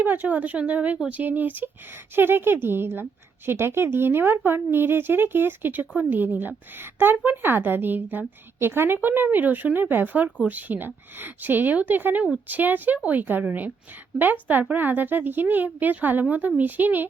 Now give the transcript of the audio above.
পাচ্ছ কত সুন্দরভাবে কুচিয়ে নিয়েছি, সেটাকে দিয়ে দিলাম। সেটাকে দিয়ে নেওয়ার পর নেড়ে চেড়ে বেশ কিছুক্ষণ দিয়ে নিলাম। তারপরে আদা দিয়ে দিলাম। এখানে কোনো আমি রসুনের ব্যবহার করছি না, সে যেহেতু এখানে উচ্ছে আছে ওই কারণে। ব্যাস, তারপরে আদাটা দিয়ে নিয়ে বেশ ভালো মতো মিশিয়ে নিয়ে।